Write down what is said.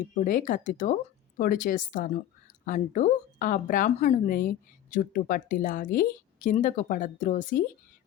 ఇప్పుడే కత్తితో పొడి చేస్తాను అంటూ ఆ బ్రాహ్మణుని జుట్టు పట్టిలాగి కిందకు పడద్రోసి.